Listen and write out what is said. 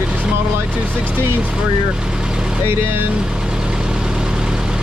Get you some Autolite 216s for your 8N.